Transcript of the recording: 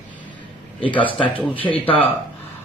এই কাজটা চলছে। এটা।